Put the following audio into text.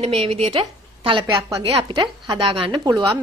මේ විදිහට තලපයක් වගේ අපිට හදාගන්න පුළුවන්.